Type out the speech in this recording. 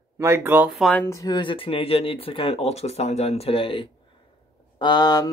My girlfriend, who is a teenager, needs to get an ultrasound done today.